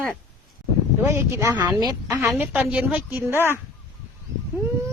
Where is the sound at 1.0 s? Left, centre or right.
Right.